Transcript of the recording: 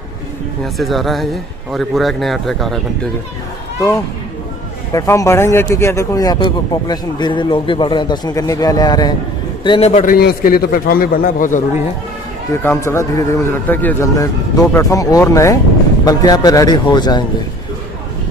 यहाँ से जा रहा है ये, और ये पूरा एक नया ट्रैक आ रहा है बनते हुए। तो प्लेटफॉर्म बढ़ेंगे क्योंकि यार देखो यहाँ पे पॉपुलेशन धीरे धीरे लोग भी बढ़ रहे हैं, दर्शन करने भी वाले आ रहे हैं, ट्रेनें बढ़ रही हैं, उसके लिए तो प्लेटफॉर्म भी बढ़ना बहुत ज़रूरी है। तो ये काम चल रहा है धीरे धीरे, मुझे लगता है कि ये जल्द दो प्लेटफॉर्म और नए बल्कि यहाँ पे रेडी हो जाएंगे।